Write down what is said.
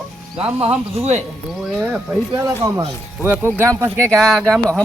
ગામમાં હંપ જુએ. એ ભાઈ પેલા કામ આવે. હવે કોઈક ગામ પાસે કહે કે આ ગામનો હંપ.